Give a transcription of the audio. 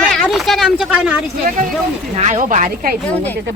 हरीशाने आमचं काय ना हरीशाने. नाही हो, बारीक आहे.